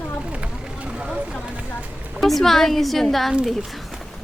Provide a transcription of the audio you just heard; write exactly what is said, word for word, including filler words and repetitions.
Mas maayos yung daan dito.